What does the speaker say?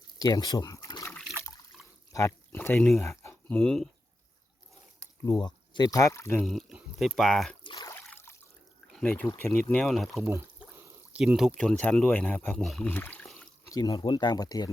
แกงส้ม ผัดใส่เนื้อหมู ลวกใส่ผัก นึ่งใส่ปลา ได้ทุกชนิดแนวนะครับ ผักบุ้ง กินทุกชนชั้นด้วยนะครับ ผักบุ้ง กินฮอดคนต่างประเทศ